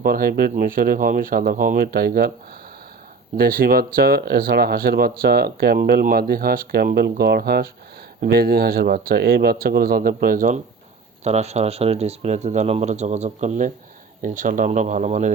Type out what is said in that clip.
Super hybrid, মিশরি Fermi, সাদা Fermi, tiger, দেশি বাচ্চা, এছাড়া হাঁসের বাচ্চা, ক্যাম্বেল মাদি হাঁস, ক্যাম্বেল গড় হাঁস, বেজিং হাঁসের বাচ্চা। এই বাচ্চাগুলো যাদের প্রয়োজন তারা সরাসরি ডিসপ্লেতে দেওয়া নম্বরে যোগাযোগ করলে ইনশাল্লাহ আমরা ভালো মানের।